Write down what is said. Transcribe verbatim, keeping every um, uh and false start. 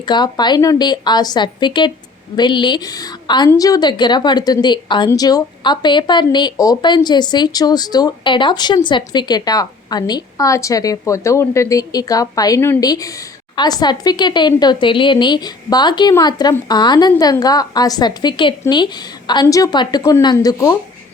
ఇక పైనుండి ఆ సర్టిఫికేట్ వెళ్ళి అంజు దగ్గర పడుతుంది. అంజు ఆ పేపర్ని ఓపెన్ చేసి చూస్తూ అడాప్షన్ సర్టిఫికేటా అని ఆశ్చర్యపోతూ ఉంటుంది. ఇక పైనుండి ఆ సర్టిఫికేట్ ఏంటో తెలియని బాకీ మాత్రం ఆనందంగా ఆ సర్టిఫికేట్ని అంజు పట్టుకున్నందుకు.